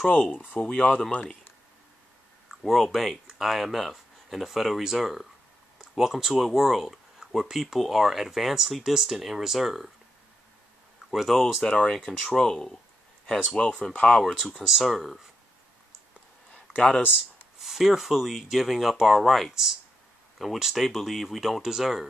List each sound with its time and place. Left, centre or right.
0.1 s speech: left
2.6 s speech: centre
11.1 s speech: centre
11.6 s speech: centre
16.5 s a sound: centre
17.1 s speech: centre